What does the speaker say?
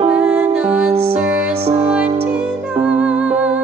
When answers aren't enough.